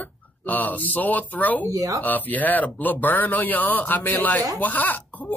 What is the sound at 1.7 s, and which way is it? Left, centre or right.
Speech, right.